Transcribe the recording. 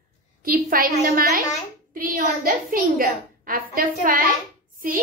Keep 5 in the mind, 3 on the finger. After 5, 6.